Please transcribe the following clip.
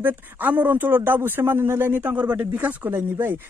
ଆମର ଅଞ୍ଚଳର ଡାବୁ ସେମାନେ ନେଲେନି, ତାଙ୍କର ବାଟେ ବିକାଶ କଲେନି ଭାଇ।